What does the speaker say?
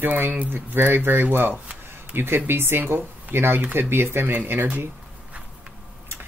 Doing very, very well. You could be single. You know, you could be a feminine energy.